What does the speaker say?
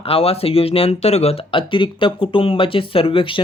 आवास योजनेअंतर्गत अतिरिक्त कुटुंबाचे सर्वेक्षण.